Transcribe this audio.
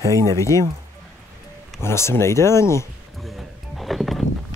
Já ji nevidím. Ona sem nejde ani.